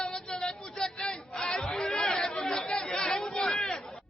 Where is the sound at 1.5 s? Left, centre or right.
Centre.